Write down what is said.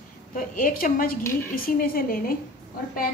तो 1 चम्मच घी इसी में से ले लें और पैन।